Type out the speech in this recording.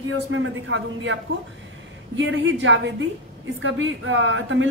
उसमें मैं दिखा दूंगी आपको। ये रही जावेदी, इसका भी तमिल।